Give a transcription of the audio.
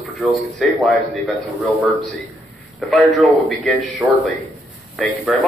For drills can save lives in the event of a real emergency. The fire drill will begin shortly. Thank you very much.